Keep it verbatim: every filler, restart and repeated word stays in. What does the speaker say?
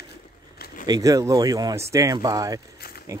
A good lawyer on standby in